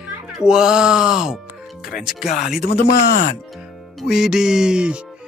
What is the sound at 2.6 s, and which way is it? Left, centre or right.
Speech, left.